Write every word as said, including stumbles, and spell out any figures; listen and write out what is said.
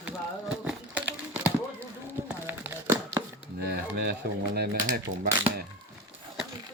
เนี่ยแม่ส่งอะไรมาให้ผมบ้างแม่